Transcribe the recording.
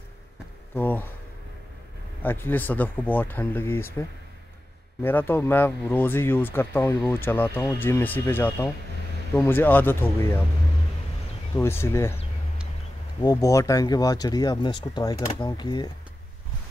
तो एक्चुअली सदफ को बहुत ठंड लगी इस पर। मेरा तो मैं रोज़ ही यूज़ करता हूँ, रोज़ चलाता हूँ, जिम इसी पे जाता हूँ, तो मुझे आदत हो गई है अब, तो इसीलिए वो बहुत टाइम के बाद चढ़ी है। अब मैं इसको ट्राई करता हूँ कि।